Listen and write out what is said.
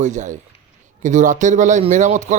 হয়ে যায়, কিন্তু রাতের বেলায় মেরামত করা।